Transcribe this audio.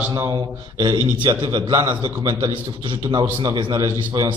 Ważną inicjatywę dla nas, dokumentalistów, którzy tu na Ursynowie znaleźli swoją